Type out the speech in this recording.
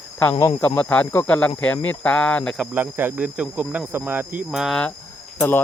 ทางห้องกรรมฐานก็กำลังแผ่เมตตานะครับ หลังจากเดินจงกรมนั่งสมาธิมาตลอด